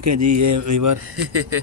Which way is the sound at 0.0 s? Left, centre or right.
Right.